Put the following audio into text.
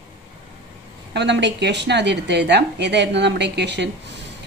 അപ്പോൾ നമ്മുടെ ഇക്വേഷൻ ആദ്യം എടുത്ത് എഴുതാം. ഏതായിരുന്നു നമ്മുടെ ഇക്വേഷൻ?